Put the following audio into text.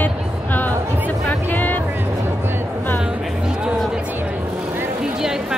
It's a pocket video, that's why. DJI.